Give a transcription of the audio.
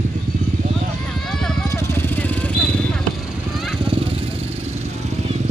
Motor, motor, bentar, bentar.